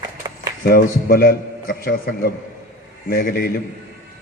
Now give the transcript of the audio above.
സഖാവ് സുബ്ബലാൽ കർഷക സംഘം മേഖലയിലും.